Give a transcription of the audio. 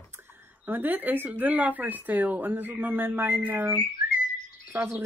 Maar dit is de Lover's Tale. En dat is op het moment mijn favoriet.